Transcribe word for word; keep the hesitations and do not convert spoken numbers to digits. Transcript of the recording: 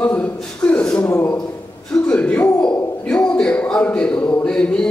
まず服、その服量量である程度俺。